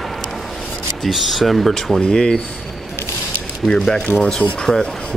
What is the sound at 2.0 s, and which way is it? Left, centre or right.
Speech, left.